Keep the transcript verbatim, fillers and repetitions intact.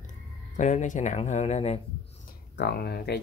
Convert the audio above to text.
Cái nước nó sẽ nặng hơn đó anh em. Còn cây.